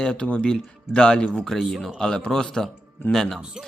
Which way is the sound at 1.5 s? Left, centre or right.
Centre.